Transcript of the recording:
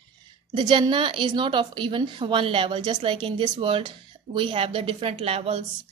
The Jannah is not of even one level, just like in this world we have the different levels.